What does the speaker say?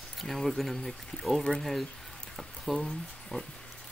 Now we're gonna make the overhead clone or.